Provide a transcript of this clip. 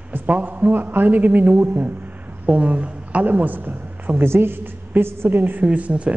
Es braucht nur einige Minuten, um alle Muskeln vom Gesicht bis zu den Füßen zu